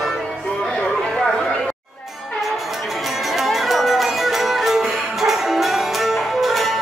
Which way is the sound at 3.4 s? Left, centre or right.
Centre.